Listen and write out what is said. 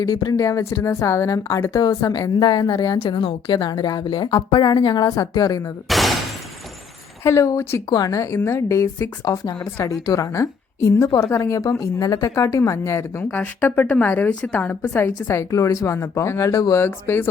3D print ചെയ്യാൻ വെച്ചിരുന്ന സാധനം അടുത്ത ദിവസം എന്തായെന്നറിയാൻ ചെന്ന് നോക്കിയതാണ് രാവിലെ. അപ്പോഴാണ് ഞങ്ങൾ ആ സത്യം അറിയുന്നത്. ഹലോ, ചിക്കു ആണ്. ഇന്ന് ഡേ 6 ഓഫ് ഞങ്ങളുടെ സ്റ്റഡി ടൂർ ആണ്. ഇന്ന് പുറത്തിറങ്ങിയപ്പം ഇന്നലത്തെക്കാട്ടി മഞ്ഞായിരുന്നു. കഷ്ടപ്പെട്ട് മരവിച്ച് തണുപ്പ് സഹിച്ച് സൈക്കിൾ ഓടിച്ച് വന്നപ്പോൾ ഞങ്ങളുടെ വർക്ക് സ്പേസ്.